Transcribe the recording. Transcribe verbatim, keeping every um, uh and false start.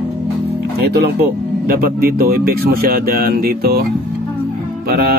Ito lang po, dapat dito i-fix mo siya dan dito para.